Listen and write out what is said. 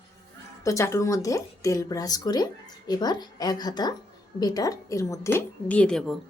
তো চাটুর মধ্যে তেল ব্রাশ করে এবার এক হাতা বেটার এর মধ্যে দিয়ে দেব।